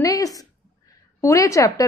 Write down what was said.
इस पूरे चैप्टर।